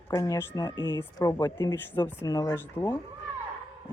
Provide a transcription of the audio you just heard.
Звісно, і спробувати, тим більше зовсім нове житло.